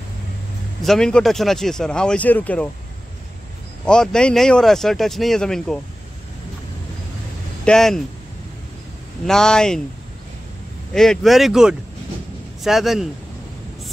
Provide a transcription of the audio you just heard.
ज़मीन को टच होना चाहिए सर। हाँ वैसे रुके रहो। और नहीं, नहीं हो रहा है सर, टच नहीं है ज़मीन को। 10 9 8, very good, 7।